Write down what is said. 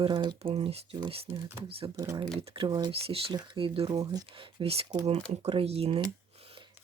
Забираю повністю весь негатив, забираю, відкриваю всі шляхи і дороги військовим України.